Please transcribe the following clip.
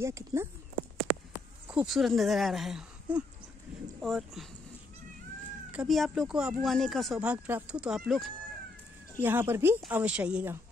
कितना खूबसूरत नज़र आ रहा है। और कभी आप लोग को आबू आने का सौभाग्य प्राप्त हो तो आप लोग यहाँ पर भी अवश्य आइएगा।